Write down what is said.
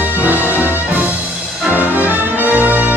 (no speech)